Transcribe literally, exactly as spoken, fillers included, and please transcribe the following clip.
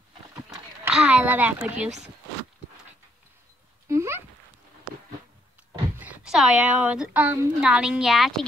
Ah, I love apple juice. Mm-hmm. Sorry, I was um nodding yeah to